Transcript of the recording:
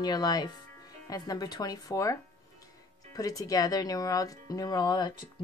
Your life. And it's number 24. Put it together,